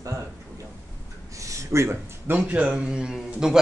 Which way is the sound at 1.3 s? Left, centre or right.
Right.